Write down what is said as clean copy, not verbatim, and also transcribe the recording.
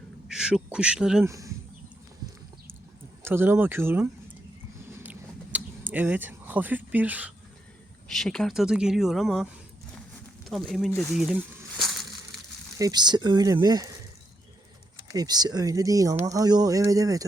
Şu kuşların tadına bakıyorum. Evet, hafif bir şeker tadı geliyor ama tam emin de değilim. Hepsi öyle mi? Hepsi öyle değil ama. Ha yo, evet.